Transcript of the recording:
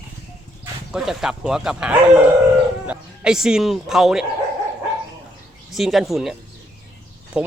ก็จะกลับหัวกลับหางมันลง นะไอซีลเพลาเนี่ย ซีลกันฝุ่นเนี่ย ผม